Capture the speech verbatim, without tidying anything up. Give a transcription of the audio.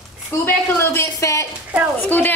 Scoot back a little bit, fat. Scoot down.